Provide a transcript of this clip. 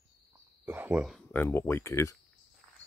Well, and what week it is.